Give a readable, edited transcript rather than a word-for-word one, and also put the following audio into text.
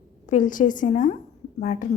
Fill చేసిన water.